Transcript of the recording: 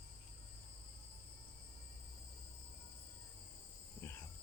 นะครับ